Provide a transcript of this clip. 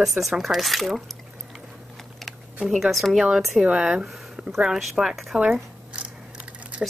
This is from Cars 2. And he goes from yellow to a brownish black color. There's